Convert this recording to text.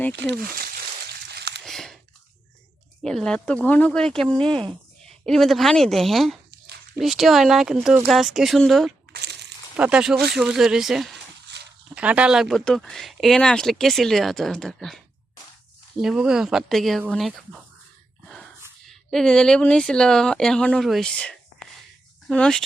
অনেক লেবু। এলা তো ঘন করে কেমনে এর মধ্যে পানি দেয়। হ্যাঁ, বৃষ্টি হয় না, কিন্তু গাছ কি সুন্দর, পাতা সবুজ সবুজ হয়ে রয়েছে। কাঁটা লাগবো তো, এখানে আসলে কেসি লইয়া দরকার। লেবু পাততে গিয়ে অনেক লেবু নিয়েছিল, এখনও রয়েছে, নষ্ট।